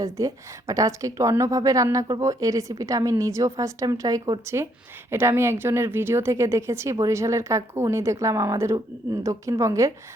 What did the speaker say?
দিয়ে। বাট আজকে একটু অন্যভাবে রান্না করব। এই রেসিপিটা আমি নিজেও first time try করছি। এটা আমি একজনের ভিডিও থেকে দেখেছি, বরিশালের কাকু, উনি দেখলাম আমাদের দক্ষিণবঙ্গের।